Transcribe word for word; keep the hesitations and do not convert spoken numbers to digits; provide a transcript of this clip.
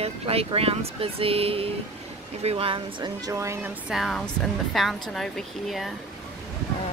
Playground's busy. Everyone's enjoying themselves in the fountain over here.